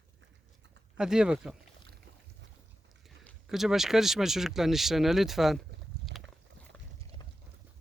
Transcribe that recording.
Hadi ye bakalım. Kocabaş, karışma çocukların işlerine lütfen.